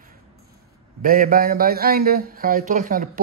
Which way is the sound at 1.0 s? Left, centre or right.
Right.